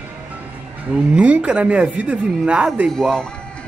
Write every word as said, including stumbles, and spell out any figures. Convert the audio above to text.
Eu nunca na minha vida vi nada igual.